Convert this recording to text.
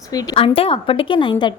అంటే అప్పటికే 9:30.